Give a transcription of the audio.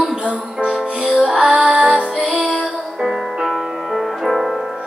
Know how I feel.